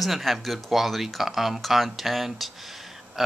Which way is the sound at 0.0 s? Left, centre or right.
Centre.